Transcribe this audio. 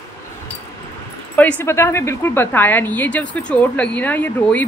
पर इसने पता हमें बिल्कुल बताया नहीं। ये जब उसको चोट लगी ना, ये रोई।